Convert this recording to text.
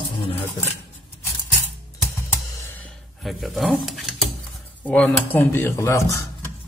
هنا هكذا هكذا، ونقوم بإغلاق.